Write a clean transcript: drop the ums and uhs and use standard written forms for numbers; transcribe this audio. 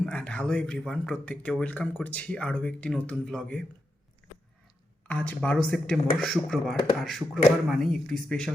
And hello everyone, প্রত্যেককে welcome করছি আরও একটি নতুন ব্লগে। আজ 12 সেপ্টেম্বর শুক্রবার, আর শুক্রবার মানেই একটি স্পেশাল।